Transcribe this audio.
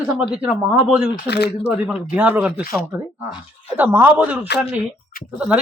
సంబంధించిన మహాబోధి వృక్షం ఏదైతుందో అది మనకు బీహార్లో కనిపిస్తూ ఉంటుంది. అయితే ఆ మహాబోధి వృక్షాన్ని.